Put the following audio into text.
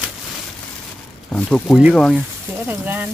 Toàn thuốc quý các bác nhé. Chữa được gan.